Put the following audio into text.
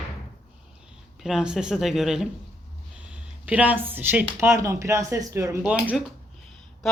Prensesi de görelim. Prenses diyorum, boncuk.